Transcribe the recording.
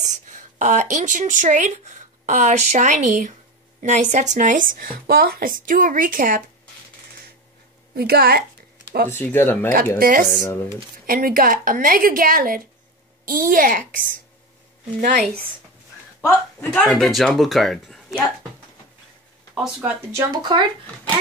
Ancient Trade, shiny. Nice, that's nice. Well, let's do a recap. We got, well, you got a Mega got this, card out of it. And we got a Mega Gallade EX. Nice. Well, we got and the jumbo card. Yep. Also got the jumbo card.